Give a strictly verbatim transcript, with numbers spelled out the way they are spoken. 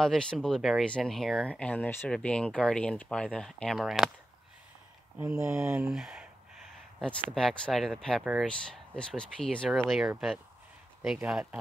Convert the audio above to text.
Uh, there's some blueberries in here, and they're sort of being guardianed by the amaranth. And then that's the back side of the peppers. This was peas earlier, but they got